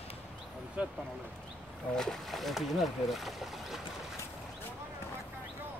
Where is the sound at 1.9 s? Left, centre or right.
Centre.